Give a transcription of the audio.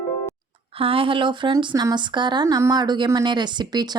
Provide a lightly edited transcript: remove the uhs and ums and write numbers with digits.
Hi, hello friends, ನಮಸ್ಕಾರ. ನಮ್ಮ ಅಡುಗೆ ಮನೆ ರೆಸಿಪಿ.